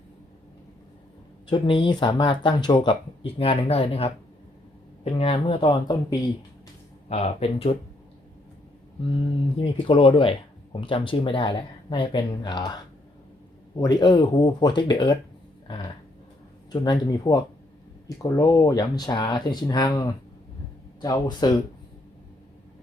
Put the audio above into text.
ชุดนี้สามารถตั้งโชว์กับอีกงานหนึ่งได้นะครับ เป็นงานเมื่อตอนต้นปี เป็นชุด ที่มีพิโกโลด้วย ผมจำชื่อไม่ได้แล้ว น่าจะเป็นWarrior Who Protect the Earth ชุดนั้นจะมีพวก พิโกโลยำชา เทนชินฮัง เจ้าสึ